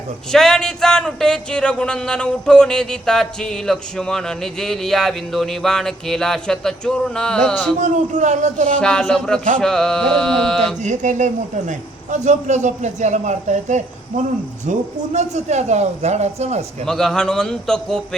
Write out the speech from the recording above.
शयनीचा नुटेची रघुनंदन उठोने दिताची लक्ष्मण निजेलिया बिंदोनी बाण केला शतचूर्ण. लक्ष्मण उठू लागला तर रामाने सांगितलं, शालवृक्ष. "थांब, गरज नाही उठायची, हे काही लय मोठं नाही, झोपल्या झोपल्याच याला मारता येतंय, म्हणून झोपूनच त्या झाडाचा नाश केला. मग हनुमंत कोपे.